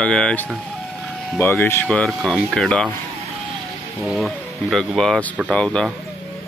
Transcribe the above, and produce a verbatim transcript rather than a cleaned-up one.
गया इसमें बागेश्वर, कामखेड़ा और मृगवास, पटावदा।